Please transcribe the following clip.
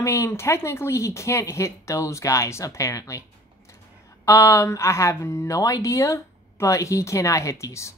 I mean, technically, he can't hit those guys, apparently. I have no idea, but he cannot hit these.